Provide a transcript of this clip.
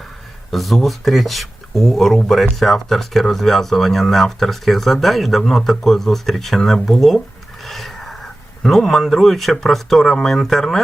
Зустріч у рубриці "Авторське розв'язування неавторських задач". Давно такої зустрічі не було. Ну, мандруючи просторами інтернету,